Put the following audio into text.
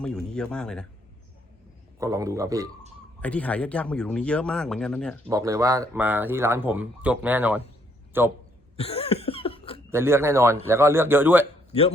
มาอยู่นี่เยอะมากเลยนะ ก็ลองดูครับพี่ ไอ้ที่หายากๆมาอยู่ตรงนี้เยอะมากเหมือนกันนะเนี่ย บอกเลยว่ามาที่ร้านผมจบแน่นอน จบ จะเลือกแน่นอน แล้วก็เลือกเยอะด้วย เยอะ